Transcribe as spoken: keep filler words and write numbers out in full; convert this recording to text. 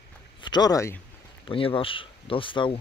Wczoraj, ponieważ dostał